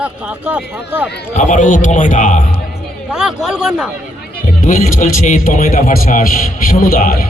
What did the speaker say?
আবারও তনয়দা, ডুয়েল চলছে তনয়দা ভার্সাস সোনুদার।